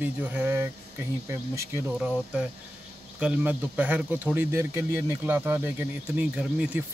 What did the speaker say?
भी जो है कहीं पे मुश्किल हो रहा होता है। कल मैं दोपहर को थोड़ी देर के लिए निकला था, लेकिन इतनी गर्मी थी।